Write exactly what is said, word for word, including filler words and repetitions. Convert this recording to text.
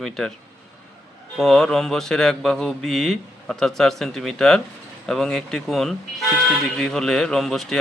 ক, রম্বসের এক বাহু বি অর্থাৎ চার সেন্টিমিটার এবং একটি কোণ সিক্সটি ডিগ্রি হলে রম্বসটি।